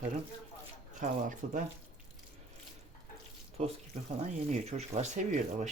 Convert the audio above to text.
Yaparım. Kahvaltıda tost gibi falan yeniyor. Çocuklar seviyor lavaş.